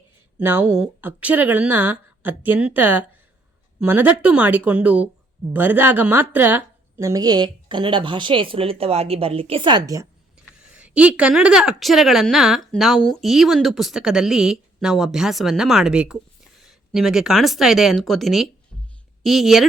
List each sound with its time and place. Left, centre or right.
0.3 s speech: centre